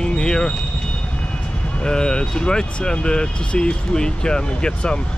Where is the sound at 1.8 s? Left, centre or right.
Left.